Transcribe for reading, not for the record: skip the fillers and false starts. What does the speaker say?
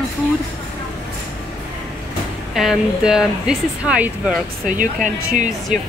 Food. And this is how it works. So you can choose your